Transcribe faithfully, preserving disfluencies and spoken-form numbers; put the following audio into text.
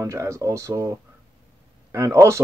As also and also.